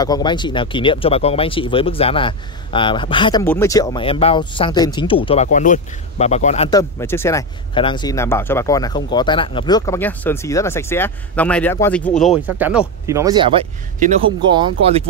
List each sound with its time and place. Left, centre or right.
0.0 s speech: centre
6.8 s speech: centre; by 15.0 s right